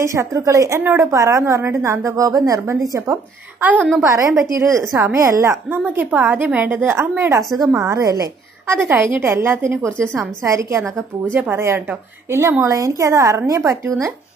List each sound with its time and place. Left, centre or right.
0.0 s a woman's voice: right
1.1 s a woman's voice: right
1.4 s a woman's voice: right
2.6 s a woman's voice: right
3.6 s a woman's voice: right
4.1 s a woman's voice: right
5.8 s a woman's voice: centre; by 8.3 s right
8.7 s a woman's voice: right
11.3 s a woman's voice: right
12.3 s a woman's voice: right